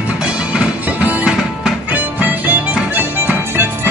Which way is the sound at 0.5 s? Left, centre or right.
Centre.